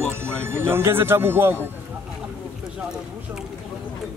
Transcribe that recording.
Niongeze tabu kwako.